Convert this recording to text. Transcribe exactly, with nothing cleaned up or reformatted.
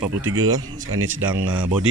Empat puluh tiga sekarang ni sedang uh, boarding.